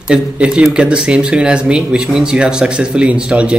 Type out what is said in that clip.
If you get the same screen as me, which means you have successfully installed